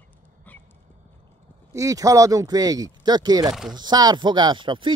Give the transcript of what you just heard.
Így haladunk végig. Tökéletes. A szárfogásra.